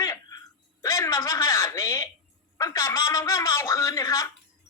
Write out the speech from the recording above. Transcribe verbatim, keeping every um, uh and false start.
เล่นมาซะขนาดนี้ มันกลับมามันก็มาเอาคืนนี่ครับ